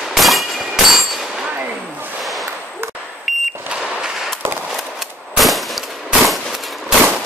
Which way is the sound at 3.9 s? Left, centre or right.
Centre.